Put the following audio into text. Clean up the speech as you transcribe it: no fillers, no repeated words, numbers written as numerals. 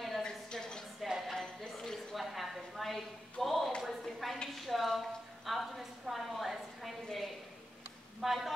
It as a script instead, and this is what happened. My goal was to kind of show Optimus Primal as kind of a, my thought.